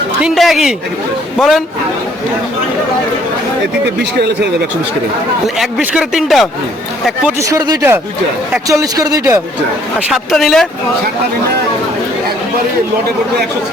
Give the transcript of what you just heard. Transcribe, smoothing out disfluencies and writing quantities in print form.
তিনটা একই বলেন। এই তিনটে 20 করে হলে ছেড়ে দেবে, 120 করে। তাহলে 1 20 করে তিনটা, 1 25 করে দুইটা, 1 40 করে দুইটা, আর সাতটা নিলে? সাতটা নিলে একবারে লটে পড়বে 100।